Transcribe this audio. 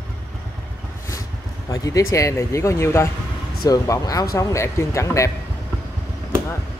Rồi chi tiết xe này chỉ có nhiêu thôi, sườn bọng áo sống đẹp, chân cẳng đẹp. Đó.